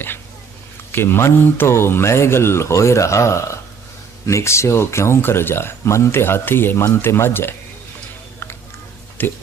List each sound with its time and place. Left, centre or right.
0.9 s speech: left
9.2 s speech: left